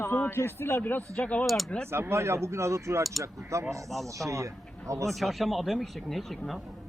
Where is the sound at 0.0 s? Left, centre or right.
Left.